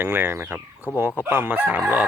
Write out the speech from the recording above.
ข็งแรงนะครับ เขาบอกว่าเขาปั้มมา3 รอบ